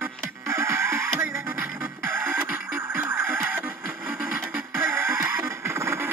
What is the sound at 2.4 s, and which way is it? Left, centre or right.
Music, right.